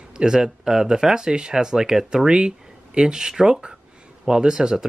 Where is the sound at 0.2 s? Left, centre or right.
Centre.